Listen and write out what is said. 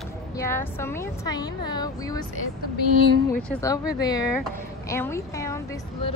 Yeah, so me and Taina, we was at the Beam, which is over there, and we found this little